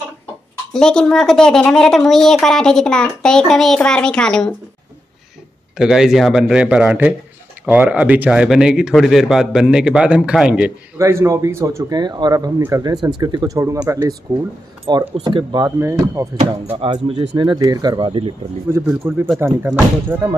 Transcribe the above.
लेकिन मुँह को दे देना, मेरा तो मुँह ही एक पराठे जितना, तो एक तो मैं एक बार में ही खा लूँ। तो गाइज़ यहाँ बन रहे हैं पराठे और अभी चाय बनेगी थोड़ी देर बाद, बनने के बाद हम खाएंगे। तो गाइज़ 9:20 हो चुके हैं और अब हम निकल रहे हैं। संस्कृति को छोड़ूंगा पहले स्कूल और उसके बाद मैं ऑफिस जाऊंगा। आज मुझे इसने ना देर करवा दी लिटरली, मुझे बिल्कुल भी पता नहीं था। मैं सोच रहा था।